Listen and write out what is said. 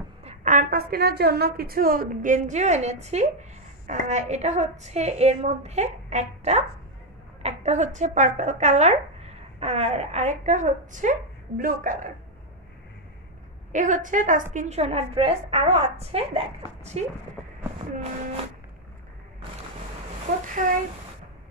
আর তাসকিনার জন্য কিছু গেঞ্জিও এনেছি। এটা হচ্ছে এর মধ্যে একটা হচ্ছে পার্পল কালার আর আরেকটা হচ্ছে ব্লু কালার। এ হচ্ছে তাসকিন সোনার ড্রেস। আরও আছে, দেখাচ্ছি। কোথায়?